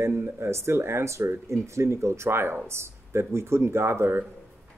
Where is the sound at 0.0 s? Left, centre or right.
Right.